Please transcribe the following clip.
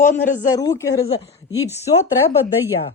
Гризе, руки гризе. Їй все треба, де я.